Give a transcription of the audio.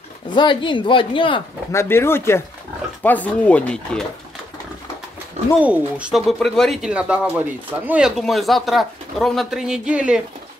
За 1-2 дня наберете, позвоните. Ну, чтобы предварительно договориться. Ну, я думаю, завтра ровно 3 недели.